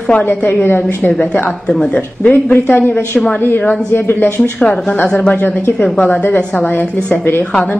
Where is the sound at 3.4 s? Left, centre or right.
Left.